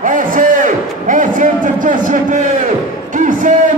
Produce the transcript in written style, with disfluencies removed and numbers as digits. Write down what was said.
Assez, assez de cette société qui sème.